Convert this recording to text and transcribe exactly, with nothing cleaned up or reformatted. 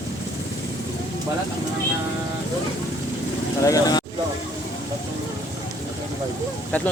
Balat ang mga talaga na. Tatlong.